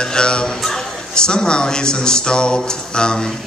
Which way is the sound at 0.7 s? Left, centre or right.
Centre.